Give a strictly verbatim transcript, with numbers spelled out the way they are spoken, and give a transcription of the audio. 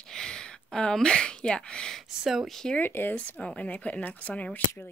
Um, yeah. So here it is. Oh, and I put a necklace on here, which is really